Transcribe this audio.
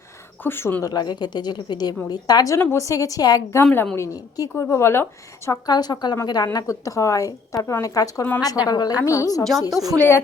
খুব সুন্দর লাগে খেতে জিলিপি দিয়ে মুড়ি। তার জন্য বসে গেছি এক গামলা মুড়ি নিয়ে। কী করবো বলো, সকাল সকাল আমাকে রান্না করতে হয়, তারপর অনেক কাজকর্ম, আমার সকালবেলায় আমি যত ফুলে।